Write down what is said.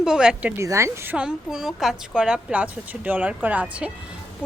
বউ একটা ডিজাইন, সম্পূর্ণ কাজ করা, প্লাস হচ্ছে ডলার করা আছে।